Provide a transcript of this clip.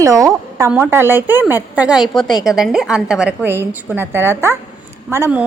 టమోటాలు అయితే మెత్తగా అయిపోతాయి కదండి, అంతవరకు వేయించుకున్న తర్వాత మనము.